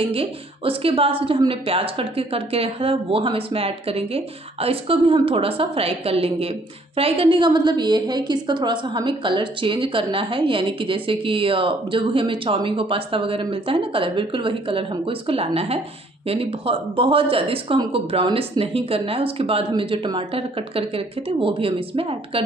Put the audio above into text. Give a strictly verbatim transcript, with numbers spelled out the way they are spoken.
लेंगे। उसके बाद से जो हमने प्याज कट के करके रखा था वो हम इसमें ऐड करेंगे और इसको भी हम थोड़ा सा फ्राई कर लेंगे। फ्राई करने का मतलब ये है कि इसका थोड़ा सा हमें कलर चेंज करना है, यानी कि जैसे कि जब हमें चाउमीन को पास्ता वगैरह मिलता है ना कलर, बिल्कुल वही कलर हमको इसको लाना है, यानी बहुत बहुत ज़्यादा इसको हमको ब्राउनिश नहीं करना है। उसके बाद हमें जो टमाटर कट करके रखे थे वो भी हम इसमें ऐड कर।